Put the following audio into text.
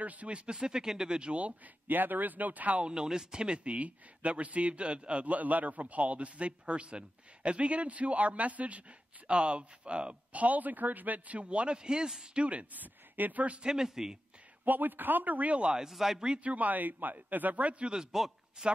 To a specific individual. Yeah, there is no town known as Timothy that received a letter from Paul. This is a person. As we get into our message of Paul's encouragement to one of his students in 1 Timothy, what we've come to realize as I read through as I've read through this book several